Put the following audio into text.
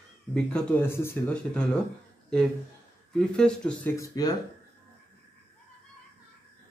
বিখ্যাত এসে ছিল, সেটা হলো এ প্রিফেস টু শেক্সপিয়ার।